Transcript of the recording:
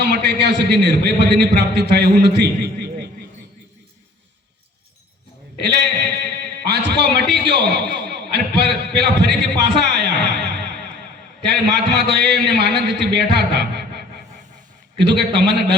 મટે ત્યાં સુધી નિર્ભય પદની પ્રાપ્તિ થાય એવું નથી. એટલે આંચકો મટી ગયો અને પેલા ફરીથી પાછા આયા ત્યારે મહાત્મા તો એમને આનંદથી બેઠા હતા. કીધું કે તમને ડર